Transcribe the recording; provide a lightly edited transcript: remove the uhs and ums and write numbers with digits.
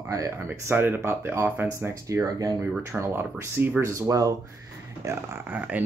I'm excited about the offense next year. Again, we return a lot of receivers as well. And